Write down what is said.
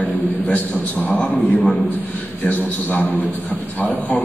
Einen Investor zu haben, jemand, der sozusagen mit Kapital kommt.